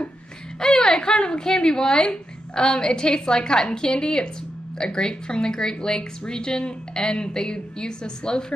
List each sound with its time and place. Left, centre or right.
0.6 s a woman's voice: centre